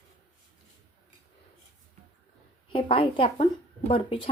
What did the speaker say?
हे पहा, इथे आपण बर्फी छान.